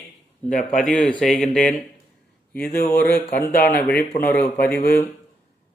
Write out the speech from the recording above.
இந்த பதிவு செய்கின்றேன். இது ஒரு கண்தான விழிப்புணர்வு பதிவு.